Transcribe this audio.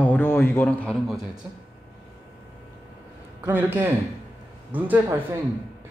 어려워, 이거랑 다른 거지, 그치? 그럼 이렇게 문제 발생.